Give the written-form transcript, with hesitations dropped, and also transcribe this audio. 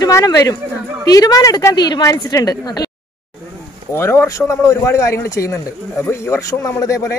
തീരുമാനം വരും. തീരുമാനം എടുക്കാൻ തീരുമാനിച്ചിട്ടുണ്ട്. ഓരോ വർഷവും നമ്മൾ ഒരുപാട് കാര്യങ്ങൾ ചെയ്യുന്നുണ്ട്. അപ്പോൾ ഈ വർഷവും നമ്മൾ ഇതേപോലെ.